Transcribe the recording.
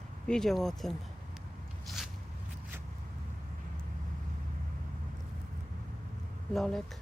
Wiedział o tym. Lolek.